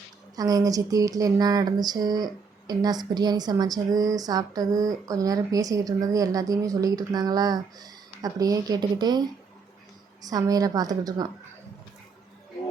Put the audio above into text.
அங்கே எங்கள் சித்தி வீட்டில் என்ன நடந்துச்சு, என்ன பிரியாணி சமைச்சது, சாப்பிட்டது, கொஞ்ச நேரம் பேசிக்கிட்டு இருந்தது எல்லாத்தையுமே சொல்லிக்கிட்டு இருந்தாங்களா, அப்படியே கேட்டுக்கிட்டே சமையலை பார்த்துக்கிட்டு இருக்கோம்.